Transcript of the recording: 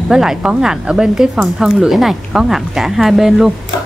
Với lại có ngạnh ở bên cái phần thân lưỡi này, có ngạnh cả hai bên luôn.